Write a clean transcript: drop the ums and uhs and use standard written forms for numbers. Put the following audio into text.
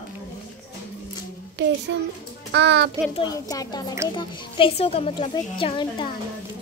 पैसे हाँ, फिर तो ये चाटा लगेगा। पैसों का मतलब है चांटा।